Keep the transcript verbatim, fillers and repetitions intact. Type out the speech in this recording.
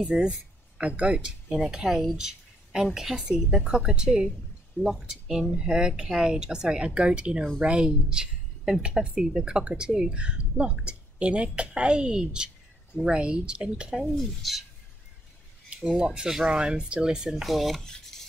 A goat in a cage, and Cassie the cockatoo locked in her cage. Oh, sorry, a goat in a rage, and Cassie the cockatoo locked in a cage. Rage and cage. Lots of rhymes to listen for.